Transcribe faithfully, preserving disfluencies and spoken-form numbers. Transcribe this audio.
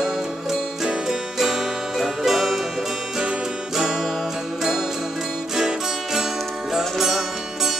La la la la la la.